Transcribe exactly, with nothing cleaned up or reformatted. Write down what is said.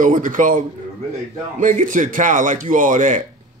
Know what to call me? You really don't. Man, get your tie like you all that.